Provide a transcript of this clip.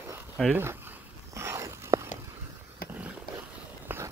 Really?